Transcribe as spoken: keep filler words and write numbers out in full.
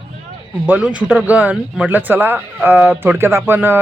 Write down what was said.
Balloon shooter gun. म्हटलं चला, अ, थोडक्यात आपण.